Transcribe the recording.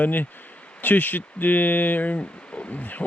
Yani çeşitli.